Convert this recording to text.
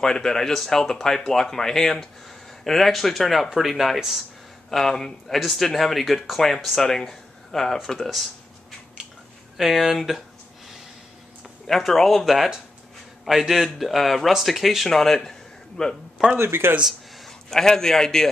Quite a bit. I just held the pipe block in my hand, and it actually turned out pretty nice. I just didn't have any good clamp setting for this. And after all of that, I did rustication on it, but partly because I had the idea,